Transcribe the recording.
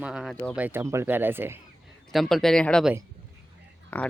જો ભાઈ, ચંપલ પહેરે છે, ચંપલ પહેરીને હેડો ભાઈ. આ.